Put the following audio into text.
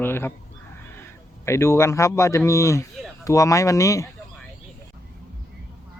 เลยครับ ไปดูกันครับว่าจะมีตัวไหมวันนี้